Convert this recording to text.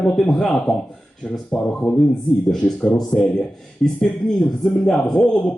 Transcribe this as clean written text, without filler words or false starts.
Гаком. Через пару хвилин зійдеш із каруселі. Із-під ніг земля в голову.